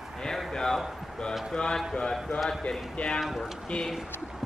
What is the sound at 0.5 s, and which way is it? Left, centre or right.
A man's voice, centre.